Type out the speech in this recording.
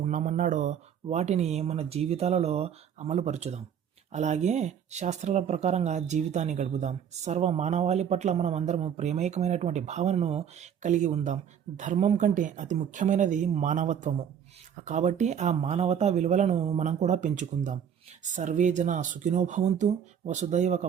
ఉండమన్నాడో వాటిని మన జీవితాలలో అమలుపరచుదాం. అలాగే శాస్త్రాల ప్రకారంగా జీవితాన్ని గడుపుదాం. సర్వ మానవాళి పట్ల మనం అందరము ప్రేమైకమైనటువంటి భావనను కలిగి ఉందాం. ధర్మం కంటే అతి ముఖ్యమైనది మానవత్వము. కాబట్టి ఆ మానవతా విలువలను మనం కూడా పెంచుకుందాం. సర్వే జన సుఖినో భవంతు. వసుదైవ.